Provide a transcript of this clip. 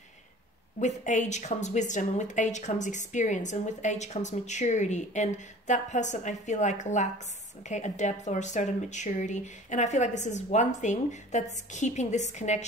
With age comes wisdom, and with age comes experience, and with age comes maturity. And that person, I feel like, lacks, okay, a depth or a certain maturity. And I feel like this is one thing that's keeping this connection.